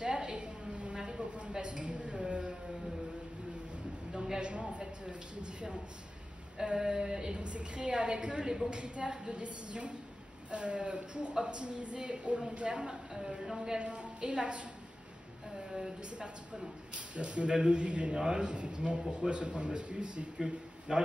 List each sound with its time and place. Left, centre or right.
0.0 s a sound: right
4.1 s a sound: centre
4.4 s a sound: right
6.8 s a sound: right
7.3 s a woman's voice: right
8.5 s a woman's voice: right
8.7 s a woman's voice: right
13.1 s a woman's voice: centre
13.7 s a woman's voice: right
16.9 s a woman's voice: right
18.1 s a woman's voice: right
20.3 s a man's voice: right